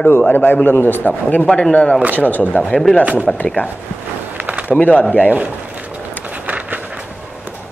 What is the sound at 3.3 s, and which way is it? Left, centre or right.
Speech, centre.